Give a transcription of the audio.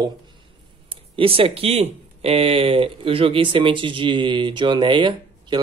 Esse aqui, eu joguei sementes de Dionaea, que